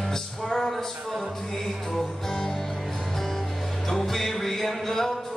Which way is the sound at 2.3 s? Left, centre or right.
Centre.